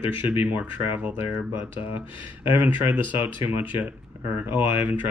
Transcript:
There should be more travel there, but I haven't tried this out too much yet. Or, oh, I haven't tried.